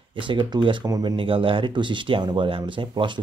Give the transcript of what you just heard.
यसैको 2S complement निकाल्दाखेरि 260 आउनु पऱ्यो हाम्रो चाहिँ, प्लस।